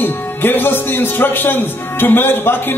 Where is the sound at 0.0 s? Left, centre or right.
Left.